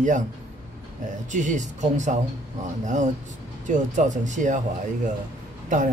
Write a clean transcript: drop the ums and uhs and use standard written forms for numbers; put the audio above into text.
样，继续空烧啊，然后就造成泄压阀一个大量。